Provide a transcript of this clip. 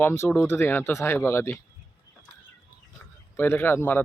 Bomb सोडवतं ते ना, तसं आहे बघा ते. पहिल्या काळात मला.